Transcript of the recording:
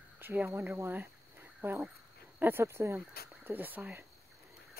Gee, I wonder why. Well, that's up to them to decide.